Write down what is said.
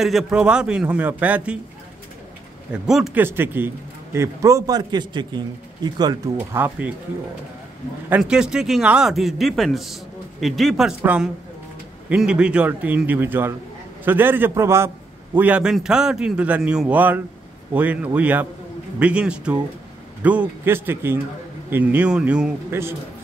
There is a proverb in homeopathy, a good case taking, a proper case taking equal to half a cure. And case taking art is depends, it differs from individual to individual. So there is a proverb, we have entered into the new world when we have begins to do case taking in new, new patients.